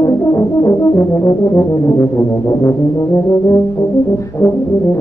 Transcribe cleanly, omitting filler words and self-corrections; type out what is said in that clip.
(no speech)